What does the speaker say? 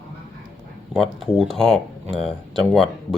วัดภูทอกนะจังหวัดบึ